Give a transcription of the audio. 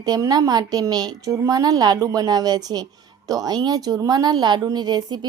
તેમના માટે મેં ચૂરમાના લાડુ બનાવ્યા છે. તો અહીંયા ચૂરમાના લાડુની રેસીપી.